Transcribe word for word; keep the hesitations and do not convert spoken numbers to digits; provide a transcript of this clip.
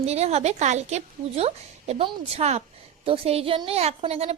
মন্দিরে হবে কালকে পুজো এবং ঝাঁপ, তো সেই জন্যই এখন এখানে।